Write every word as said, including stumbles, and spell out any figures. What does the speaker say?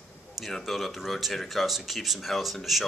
You know, build up the rotator cuffs and keep some health in the shoulder.